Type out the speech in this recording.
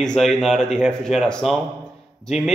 Aí na área de refrigeração de